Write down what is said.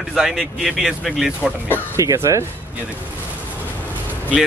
Design एक ये भी है इसमें ग्लेस कॉटन में। ठीक है सर। ये देखिए। ग्लेस।